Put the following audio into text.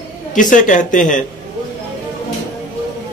किसे कहते हैं?